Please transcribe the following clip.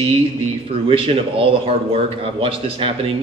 The fruition of all the hard work. I've watched this happening.